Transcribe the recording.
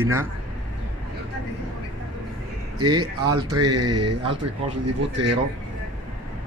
E altre cose di Botero.